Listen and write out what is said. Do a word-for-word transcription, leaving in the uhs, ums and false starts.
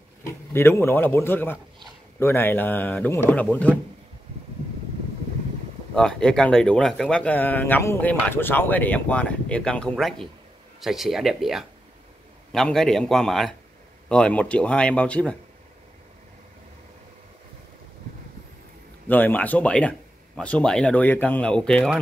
Đi đúng của nó là bốn thớt các bác. Đôi này là đúng của nó là bốn thớt. Rồi, e căng đầy đủ này, các bác ngắm cái mã số sáu cái để em qua này, e căng không rách gì, sạch sẽ đẹp đẽ. Ngắm cái để em qua mã này. Rồi một triệu hai em bao ship này. Rồi mã số bảy này, mã số bảy là đôi e căng là ok các bác.